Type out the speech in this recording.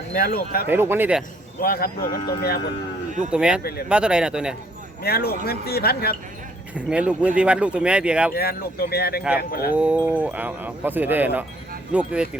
แม่ลูกครับ ใส่ลูกมันนี่เด้ ว่าครับลูกมันตัวแม่พุ่น ลูกตัวแม่ว่าเท่าไหร่นะตัวเนี้ย แม่ลูก14,000ครับ แม่ลูก14,000ลูกตัวแม่เดียครับ แม่ลูกตัวแม่แด ครับ งๆพุ่น โอ้เอาเขาซื้อได้เนาะลูกได้ติ